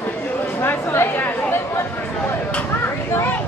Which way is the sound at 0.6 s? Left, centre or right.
Left.